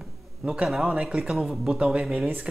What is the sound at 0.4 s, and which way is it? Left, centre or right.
A man's voice, centre.